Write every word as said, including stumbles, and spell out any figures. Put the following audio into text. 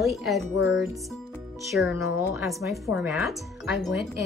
Edwards journal as my format. I went in.